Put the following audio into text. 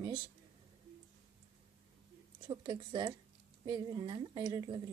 Çok da güzel birbirinden ayrılabiliyor.